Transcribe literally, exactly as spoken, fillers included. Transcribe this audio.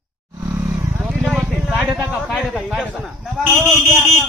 Side तक side तक side तक।